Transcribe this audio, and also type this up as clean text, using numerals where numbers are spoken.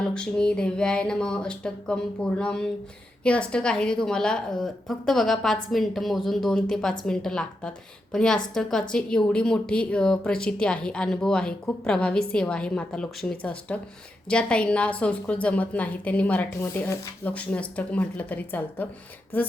लक्ष्मी देव्याय नमः अष्टकम पूर्णम. हे अष्टक आहे ते तुम्हाला फक्त बघा 5 मिनटं मोजून 2 ते 5 मिनटं लागतात, पण ह्या अष्टकाची एवढी मोठी प्रचिती आहे, अनुभव आहे, खूप प्रभावी सेवा आहे माता लक्ष्मीचं अष्टक. ज्या ताईंना संस्कृत जमत नाही त्यांनी मराठीमध्ये लक्ष्मी अष्टक म्हटलं तरी चालतं. तसंच.